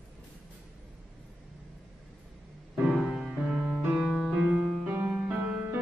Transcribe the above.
(no speech)